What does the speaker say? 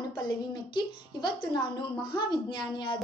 ಪಲ್ಲವಿ ಮೆಕ್ಕಿ. ಇವತ್ತು ನಾನು ಮಹಾವಿಜ್ಞಾನಿಯಾದ.